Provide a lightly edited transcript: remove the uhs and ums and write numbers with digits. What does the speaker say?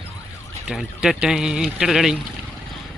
Ton.